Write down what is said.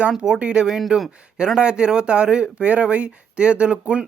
தான் போட்டியிட வேண்டும். 2026 பேரவை தேர்தலுக்குள்.